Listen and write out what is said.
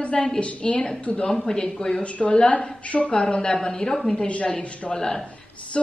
Hozzánk, és én tudom, hogy egy golyóstollal sokkal rondábban írok, mint egy zseléstollal.